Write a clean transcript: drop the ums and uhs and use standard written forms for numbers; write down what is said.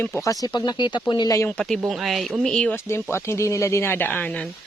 Po kasi pag nakita po nila yung patibong ay umiiwas din po at hindi nila dinadaanan.